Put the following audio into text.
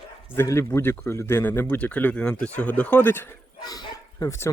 Взагалі будь-якої людини. Не будь-яка людина до цього доходить. В цьому.